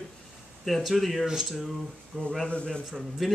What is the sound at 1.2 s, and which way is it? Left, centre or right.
Speech, centre.